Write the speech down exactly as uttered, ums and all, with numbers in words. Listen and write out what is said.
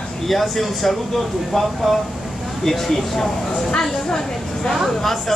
Y hace un saludo a tu papá y Ciccia. Ah, lo so che ci sono. Hasta.